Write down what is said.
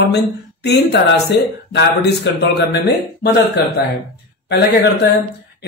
तीन तरह से डायबिटीज कंट्रोल करने में मदद करता है। पहला क्या करता है?